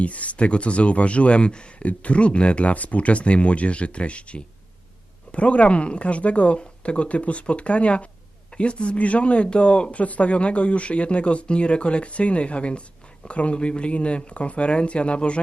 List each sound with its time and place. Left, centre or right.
0.0 s speech: left